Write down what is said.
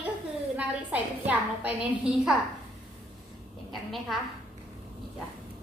ก็คือนางลิใส่ทุกอย่างลงไปในนี้ค่ะ เห็นกันไหมคะ นี่จ้ะ